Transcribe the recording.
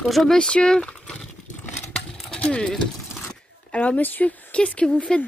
Bonjour monsieur. Alors monsieur, qu'est-ce que vous faites?